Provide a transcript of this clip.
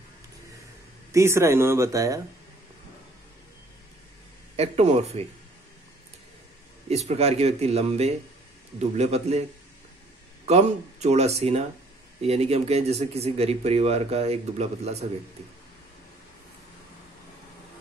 तीसरा इन्होंने बताया एक्टोमॉर्फिक। इस प्रकार के व्यक्ति लंबे, दुबले पतले, कम चौड़ा सीना, यानी कि हम कहें जैसे किसी गरीब परिवार का एक दुबला पतला सा व्यक्ति।